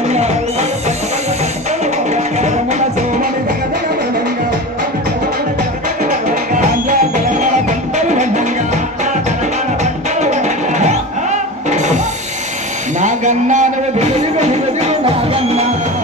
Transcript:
నాగన్నా నువ్వు దిగు దిగు దిగు దిగు నాగన్నా.